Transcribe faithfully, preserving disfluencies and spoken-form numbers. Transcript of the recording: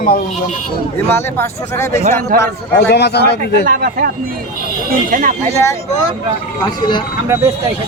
এই মালে পাঁচশো টাকায় বেশি, আমরা বারোশো টাকা। জমা চান্দা দিবে। লাভ আছে, আপনি কিনছেন, আপনি আমরা বেচতে এসে।